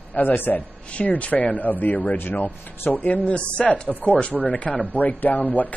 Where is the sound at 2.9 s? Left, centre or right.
Left.